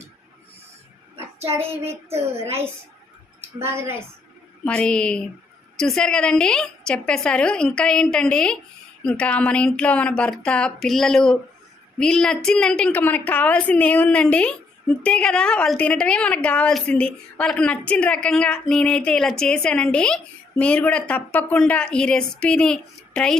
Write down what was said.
పచ్చడి with rice, బాగా rice. మరి చూశారు కదండి, చెప్పేశారు. ఇంకా ఏంటండి, ఇంకా మన ఇంట్లో మన భర్త, పిల్లలు వీళ్ళు నచ్చిందంటే ఇంకా మనకు కావాల్సింది ఏముందండి? అంతే కదా, వాళ్ళు తినటమే మనకు కావాల్సింది. వాళ్ళకి నచ్చిన రకంగా నేనైతే ఇలా చేశానండి. మీరు కూడా తప్పకుండా ఈ రెసిపీని ట్రై.